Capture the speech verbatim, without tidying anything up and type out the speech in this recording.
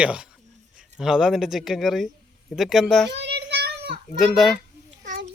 അതാ നിന്റെ ചിക്കൻ കറി. ഇതൊക്കെ എന്താ? ഇതെന്താ?